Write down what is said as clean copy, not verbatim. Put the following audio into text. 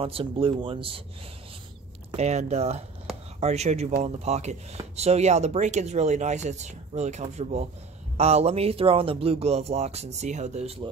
On some blue ones, and I already showed you ball in the pocket. So yeah, the break-in's really nice. It's really comfortable. Let me throw on the blue GloveLocks and see how those look.